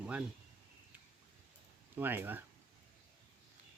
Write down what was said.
วัน ไหววะ